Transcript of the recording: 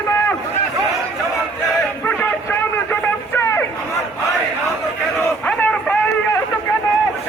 প্রশাসন জবাব চাই। আমার ভাই আহত কেন?